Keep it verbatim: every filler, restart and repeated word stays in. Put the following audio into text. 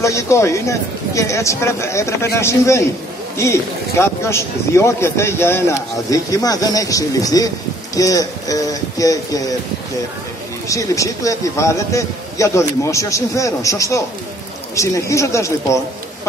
Λογικό είναι και έτσι πρέπει, έπρεπε να συμβαίνει. Ή κάποιος διώκεται για ένα αδίκημα, δεν έχει συλληφθεί και, ε, και, και, και η σύλληψή του επιβάλλεται για το δημόσιο συμφέρον. Σωστό. Συνεχίζοντας λοιπόν,